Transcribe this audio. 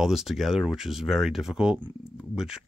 All this together, which is very difficult, which